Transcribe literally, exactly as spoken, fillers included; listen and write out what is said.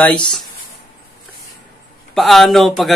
Guys, paano pag